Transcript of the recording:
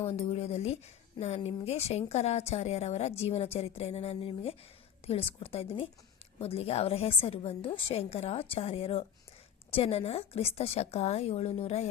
ಒಂದು ವಿಡಿಯೋದಲ್ಲಿ ನಾನು ನಿಮಗೆ ಶಂಕರಾಚಾರ್ಯರವರ ಜೀವನ ಚರಿತ್ರೆಯನ್ನು ನಾನು ನಿಮಗೆ ತಿಳಿಸ್ಕೊಡ್ತಾ ಇದ್ದೀನಿ. ಮೊದಲಿಗೆ ಅವರ ಹೆಸರು ಬಂದು ಶಂಕರಾಚಾರ್ಯರು. ಜನನ ಕ್ರಿಸ್ತ ಶಕ 700.